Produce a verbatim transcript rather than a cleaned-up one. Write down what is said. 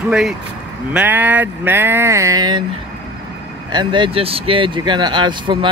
Complete madman. And they're just scared you're gonna ask for money.